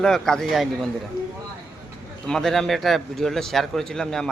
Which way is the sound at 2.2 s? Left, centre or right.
Centre.